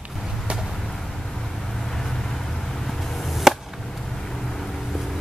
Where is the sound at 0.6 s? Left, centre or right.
Centre.